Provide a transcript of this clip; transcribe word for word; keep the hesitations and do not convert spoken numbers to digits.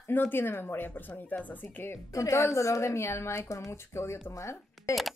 No tiene memoria, personitas, así que con todo el dolor de mi alma y con lo mucho que odio tomar. Tres.